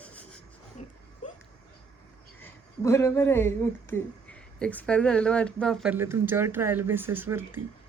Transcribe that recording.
बरोबर आहे, मग ते एक्सपायर झालेलं वापरले तुमच्यावर ट्रायल बेसिसवरती.